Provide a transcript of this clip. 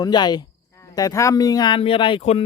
นใหญ่ แต่ถ้ามีงานมีอะไรคน